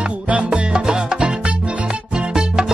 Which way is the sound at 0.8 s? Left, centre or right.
Right.